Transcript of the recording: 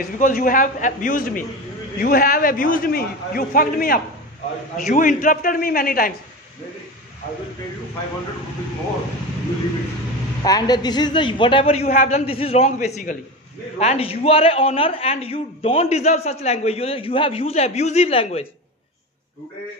Because you have abused me. You have abused me. You fucked me up. You interrupted me many times. I will pay you 500 rupees more. You leave it. And this is the whatever you have done, this is wrong basically. And you are a owner and you don't deserve such language. You have used abusive language. Today.